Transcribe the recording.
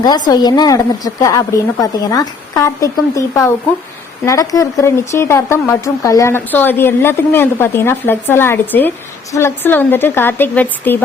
So என்ன நடந்துட்டுருக்கு அப்படின்னு பார்த்தீங்கன்னா, கார்த்திக்கும் தீபாவுக்கும் நடக்க இருக்கிற நிச்சயதார்த்தம் மற்றும் கல்யாணம். ஸோ அது எல்லாத்துக்குமே வந்து பார்த்தீங்கன்னா ஃப்ளெக்ஸ் எல்லாம் அடிச்சு, ஃப்ளெக்ஸில் வந்துட்டு கார்த்திக் வெட்ஸ் தீபா.